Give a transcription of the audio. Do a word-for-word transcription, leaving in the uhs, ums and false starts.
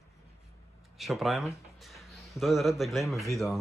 Шо правиме? Дојде ред да гледаме видео.